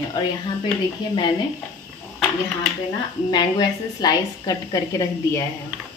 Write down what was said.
और यहाँ पे देखिए मैंने यहाँ पे ना मैंगो ऐसे स्लाइस कट करके रख दिया है।